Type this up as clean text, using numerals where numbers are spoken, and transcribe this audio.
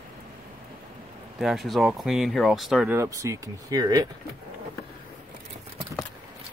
Dash is all clean. Here, I'll start it up so you can hear it.